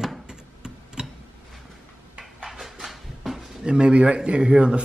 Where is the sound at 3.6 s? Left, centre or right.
Right.